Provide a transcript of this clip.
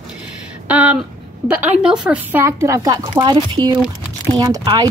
But I know for a fact that I've got quite a few canned